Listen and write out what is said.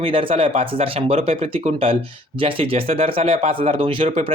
दर चालू आहे 5100 रुपये प्रति क्विंटल, जास्तीत जास्त दर चालू आहे 5200 रुपये.